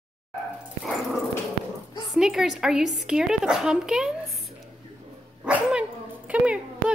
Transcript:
Snickers, are you scared of the pumpkins? Come on, come here, look.